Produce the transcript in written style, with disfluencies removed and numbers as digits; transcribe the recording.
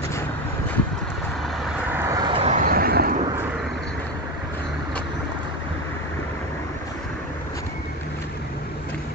(no speech)